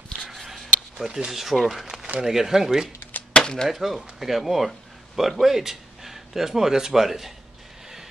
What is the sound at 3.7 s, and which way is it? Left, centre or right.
Speech, centre.